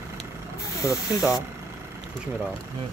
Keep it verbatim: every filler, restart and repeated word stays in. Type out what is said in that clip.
그러다 튄다. 조심해라. 네.